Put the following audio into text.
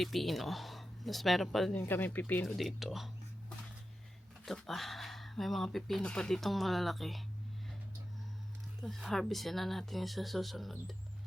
Pipino. Tapos meron pa din kami pipino dito. Ito pa. May mga pipino pa ditong malalaki. Tapos harvestin na natin sa susunod.